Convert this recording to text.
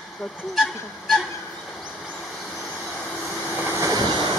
ご注意ください。